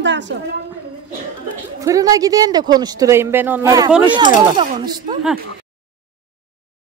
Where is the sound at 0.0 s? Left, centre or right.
Right.